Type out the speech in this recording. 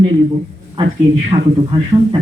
নেব আজকের স্বাগত ভাষণ।